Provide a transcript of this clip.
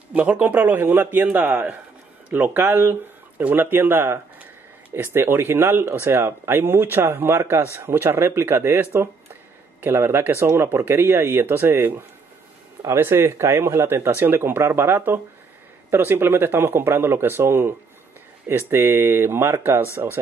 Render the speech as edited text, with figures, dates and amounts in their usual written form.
Mejor cómpralos en una tienda local, en una tienda original. O sea, hay muchas marcas, muchas réplicas de esto que la verdad que son una porquería, y entonces a veces caemos en la tentación de comprar barato, pero simplemente estamos comprando lo que son marcas, o sea,